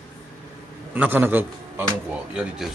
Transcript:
なかなかあの子はやり手。